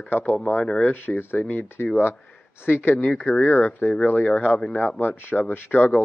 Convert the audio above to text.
A couple minor issues. They need to seek a new career if they really are having that much of a struggle.